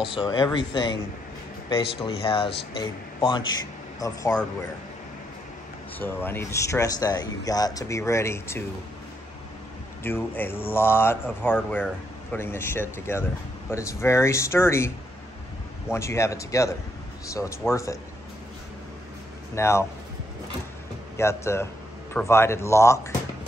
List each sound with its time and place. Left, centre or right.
0.1 s speech: centre
5.9 s speech: centre
10.0 s speech: centre
15.9 s speech: centre
19.5 s speech: centre
21.2 s speech: centre